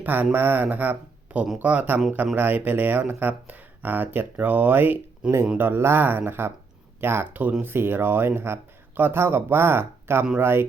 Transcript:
ผ่านมานะครับ ผมก็ทำกำไรไปแล้วนะครับ701 ดอลลาร์นะครับ จากทุน 400 นะครับ ก็เท่ากับว่ากำไร